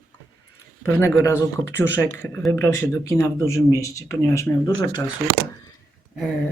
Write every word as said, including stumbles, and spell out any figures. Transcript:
Pewnego razu Kopciuszek wybrał się do kina w dużym mieście, ponieważ miał dużo czasu.